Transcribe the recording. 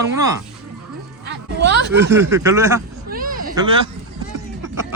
하는구나. 뭐야? 별로야? 왜? 별로야?